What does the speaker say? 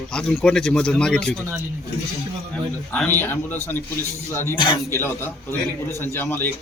अजून कोणाची मदत मागितली होती? आम्ही ॲम्ब्युलन्स आणि पोलीस आधी फोन केला होता, परंतु पोलिसांची आम्हाला एक.